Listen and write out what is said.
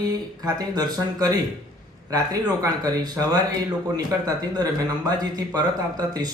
ખાતે દર્શન કરી રાત્રિ રોકાણ કરી સવારે એ લોકો નીકળતા તે દરમિયાન અંબાજીથી પરત આવતા.